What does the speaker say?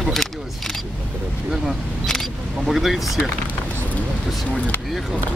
Бы хотелось, наверное, поблагодарить всех, кто сегодня приехал.